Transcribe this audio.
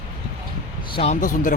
ശാന്തസുന്ദരം.